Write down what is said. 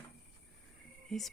Із.